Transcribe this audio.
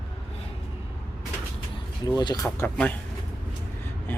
ไม่รู้ว่าจะขับกลับไหม